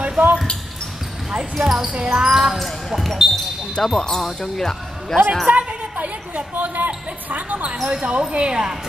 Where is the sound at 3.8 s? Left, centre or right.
Centre.